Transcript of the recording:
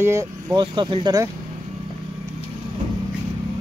ये बॉस का फिल्टर है।